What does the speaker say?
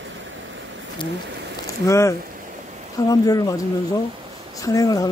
왜 항암제를 맞으면서 산행을 하는.